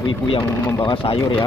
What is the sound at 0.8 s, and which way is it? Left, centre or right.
Speech, left.